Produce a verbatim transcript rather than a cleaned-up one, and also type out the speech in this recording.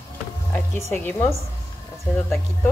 Aquí seguimos haciendo taquitos.